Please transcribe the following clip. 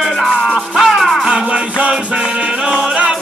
Agua y sol sereno.